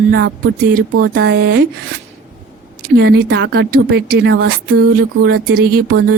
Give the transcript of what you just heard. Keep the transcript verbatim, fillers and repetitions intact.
అప్పు తీరిపోతాయి అని తాకట్టు పెట్టిన వస్తువులు కూడా తిరిగి పొందు.